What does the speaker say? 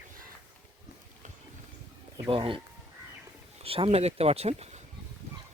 এবং সামনে দেখতে পাচ্ছেন।